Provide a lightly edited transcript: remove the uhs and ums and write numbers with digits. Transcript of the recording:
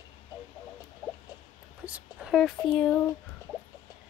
Put some perfume.